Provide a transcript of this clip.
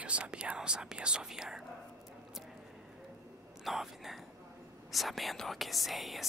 Que o sabiá não sabia assoviar. 9, né? Sabendo o que sei.